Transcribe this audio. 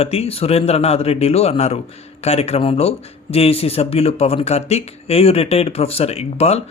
సురేంద్రనాథ్ రెడ్డిలు అన్నారు. కార్యక్రమంలో జేఏసీ సభ్యులు Pavan Karthik, AU retired professor Iqbal,